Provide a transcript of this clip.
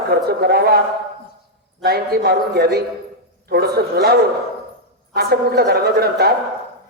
खर्च करावा, 90 मारून घ्यावी, थोडस झुलावं, असं कुठल्या धर्मग्रंथात?